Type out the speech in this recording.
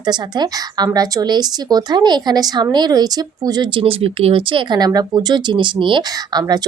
সাথে আমরা চলে এসেছি কোথায় না, এখানে সামনেই রয়েছে পুজোর জিনিস বিক্রি হচ্ছে। এখানে আমরা পুজোর জিনিস নিয়ে আমরা।